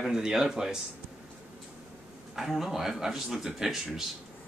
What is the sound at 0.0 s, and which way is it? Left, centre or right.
Speech, centre.